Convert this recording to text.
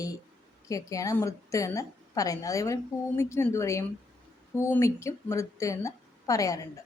ക്കൊക്കെയാണ് മൃത്ത് എന്ന് പറയുന്നത്. അതേപോലെ ഭൂമിക്കും എന്ത് പറയും? ഭൂമിക്കും മൃത്ത് എന്ന് പറയാറുണ്ട്.